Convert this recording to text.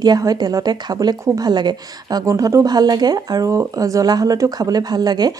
দিয়া হয় তেলতে, খাবলৈ খুব ভাল লাগে, গোন্ধটোও ভাল লাগে আৰু জ্বলা হ'লেতো খাবলৈ ভাল লাগে।